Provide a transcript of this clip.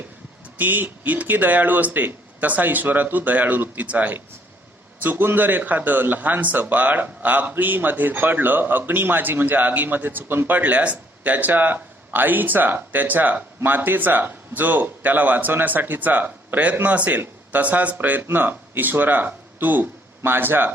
ती इतकी दयाळू असते, तसा ईश्वरा तू दयाळू वृत्तीचा आहे. चुकून जर एखादं लहानसं बाळ आगीमध्ये पडलं, अग्नी माझी म्हणजे आगीमध्ये चुकून पडल्यास त्याच्या आईचा, त्याच्या मातेचा जो त्याला वाचवण्यासाठीचा प्रयत्न असेल, तसाच प्रयत्न ईश्वरा तू माझ्या.